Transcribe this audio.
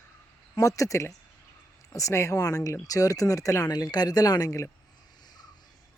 മൊത്തത്തിൽ സ്നേഹമാണെങ്കിലും ചേർത്ത് നിർത്തലാണെങ്കിലും കരുതലാണെങ്കിലും.